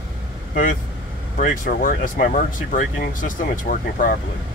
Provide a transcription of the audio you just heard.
Both brakes are working. That's my emergency braking system. It's working properly.